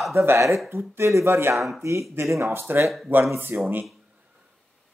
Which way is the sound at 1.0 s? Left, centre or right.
Right.